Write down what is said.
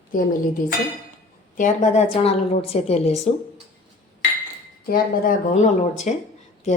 તે મેં લીધી છે. ત્યારબાદ આ ચણાનો લોટ છે તે લેશું. ત્યારબાદ આ ઘઉંનો લોટ છે તે.